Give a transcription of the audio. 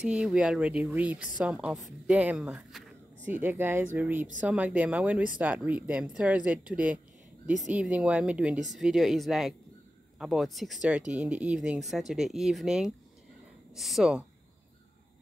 See, we already reap some of them. See there, guys, we reap some of them. And when we start reap them Thursday today, this evening while me doing this video is like about 6:30 in the evening, Saturday evening. So.